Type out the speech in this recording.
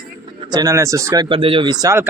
ચેનલને સબસ્ક્રાઈબ કરી દેજો. વિશાલ.